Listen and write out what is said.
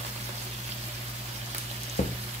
(no speech)